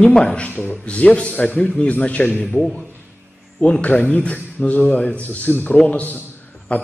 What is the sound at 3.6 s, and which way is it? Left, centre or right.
A man's voice, left.